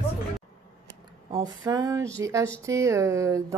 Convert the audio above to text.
Enfin, j'ai acheté dans